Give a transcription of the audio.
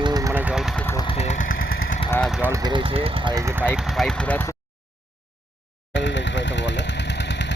মানে জল করছে, আর জল বেরোইছে। আর এই যে পাইপ পাইপ পড়ে আছে, এটা বলে।